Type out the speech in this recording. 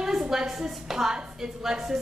Name is Lexus Potts. It's Lexus.